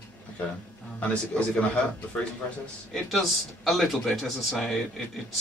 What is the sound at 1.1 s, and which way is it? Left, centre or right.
Speech, centre.